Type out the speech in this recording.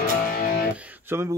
So maybe